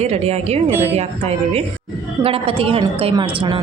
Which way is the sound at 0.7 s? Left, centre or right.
Centre.